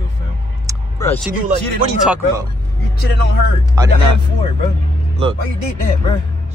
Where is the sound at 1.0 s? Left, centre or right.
Centre.